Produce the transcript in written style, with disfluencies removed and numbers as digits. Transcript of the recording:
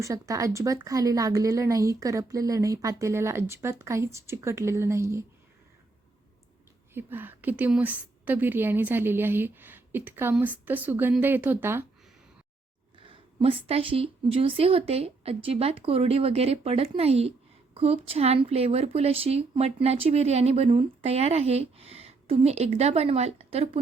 शकता, अजिबात खाली लागलेलं नाही, करपलेलं नाही, पातेल्याला अजिबात काहीच चिकटलेलं नाही आहे. हे पहा, किती मस्त बिर्याणी झालेली आहे. इतका मस्त सुगंध येत होता. मस्त अशी ज्युसी होते, अजिबात कोरडी वगैरे पडत नाही. खूप छान फ्लेवरफुल अशी मटणाची बिर्याणी बनवून तयार आहे. तुम्ही एकदा बनवाल तर.